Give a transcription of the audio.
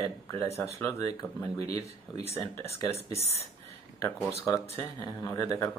Advertise আসলো যে Codeman বিডির weeks and স্কোয়ারস্পেস একটা কোর্স করাচ্ছে। এখন ওটা দেখার পর।